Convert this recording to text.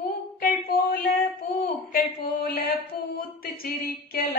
பூக்கள் போல பூக்கள் போல பூத்து சிரிக்கலாம்.